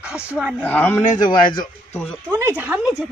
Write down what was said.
खसुआ नहीं। हम नहीं जेबो, आइ जो तू जो। तू नहीं जा, हम नहीं जेबै।